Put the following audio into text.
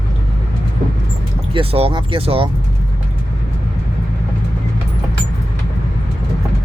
เกียร์สองครับเกียร์สอง